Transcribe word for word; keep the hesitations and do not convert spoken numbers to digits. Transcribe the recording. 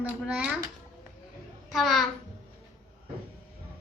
Da buraya. Tamam.